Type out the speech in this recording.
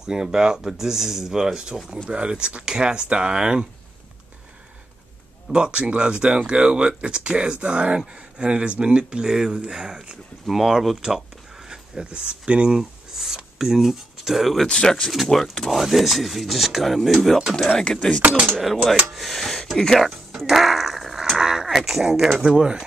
About, but this is what I was talking about. It's cast iron. Boxing gloves don't go, but it's cast iron, and it is manipulated with marble top. At the spinning spin. So it's actually worked by this. If you just kind of move it up and down and get these gloves out of the way, you got. I can't get it to work.